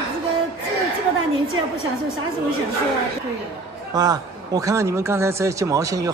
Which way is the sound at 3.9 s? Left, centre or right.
Centre.